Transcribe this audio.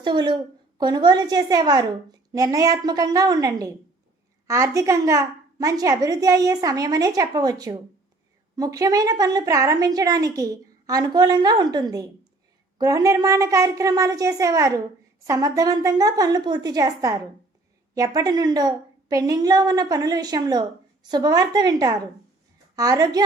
వస్తువులు కొనుగోలు చేసేవారు నిర్ణయాత్మకంగా ఉండండి. ఆర్థికంగా మంచి అభివృద్ధి అయ్యే సమయమనే చెప్పవచ్చు. ముఖ్యమైన పనులు ప్రారంభించడానికి అనుకూలంగా ఉంటుంది. గృహ నిర్మాణ కార్యక్రమాలు చేసేవారు సమర్థవంతంగా పనులు పూర్తి చేస్తారు. ఎప్పటి నుండో పెండింగ్లో ఉన్న పనుల విషయంలో శుభవార్త వింటారు. ఆరోగ్యం.